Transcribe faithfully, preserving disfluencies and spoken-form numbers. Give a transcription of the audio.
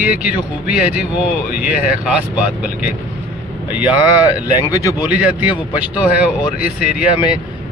की जो खूबी है जी वो ये है, ख़ास बात बल्कि यहाँ लैंग्वेज जो बोली जाती है वो पश्तो है और इस एरिया में।